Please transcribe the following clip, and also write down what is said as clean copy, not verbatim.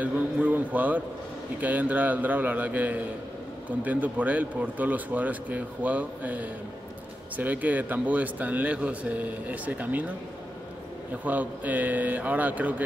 Es muy buen jugador y que haya entrado al draft, la verdad que contento por él, por todos los jugadores que he jugado. Se ve que tampoco es tan lejos ese camino. He jugado, ahora creo que